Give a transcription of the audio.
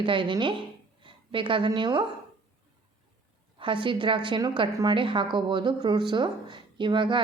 ಇದ್ದೀನಿ. ಬೇಕಾದರೆ ನೀವು ಹಸಿ ದ್ರಾಕ್ಷಿನೂ ಕಟ್ ಮಾಡಿ ಹಾಕೋಬೋದು ಫ್ರೂಟ್ಸು. ಇವಾಗ.